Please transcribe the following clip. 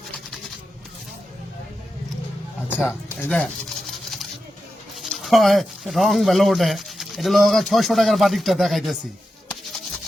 আচ্ছা, এই দেখেন, হয়, রং ভালো ওঠে। এটা হলো 600 টাকার বাটিকটা দেখাইতেছি।